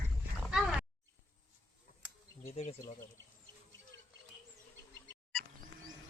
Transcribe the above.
বেঁধে গেছে লতা।